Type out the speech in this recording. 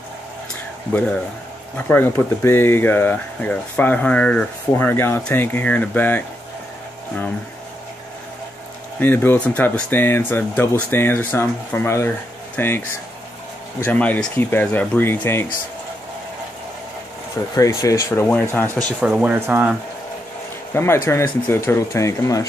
But I'm probably gonna put the big, like a 500 or 400 gallon tank in here in the back. I need to build some type of stands, like double stands or something from other tanks, which I might just keep as breeding tanks for the crayfish for the winter time, especially for the winter time. I might turn this into a turtle tank. I'm not